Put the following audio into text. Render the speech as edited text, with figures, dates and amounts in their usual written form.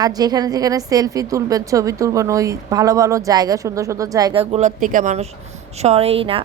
আর যেখানে যেখানে সেলফি তুলবেন, ছবি তুলবেন, ওই ভালো ভালো জায়গা, সুন্দর সুন্দর জায়গাগুলোর থেকে মানুষ সরেই না।